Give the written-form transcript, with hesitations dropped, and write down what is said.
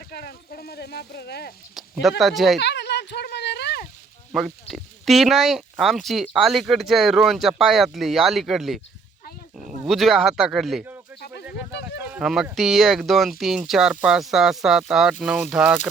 दत्ताची आहे. मग ती नाही, आमची अलीकडची आहे, रोहनच्या पायातली अलीकडली, उजव्या हाताकडली. हा, मग ती 1, 2, 3, 4, 5, 6, 7, 8, 9, 10, 11.